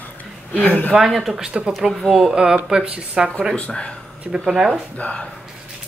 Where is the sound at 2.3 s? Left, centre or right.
Centre.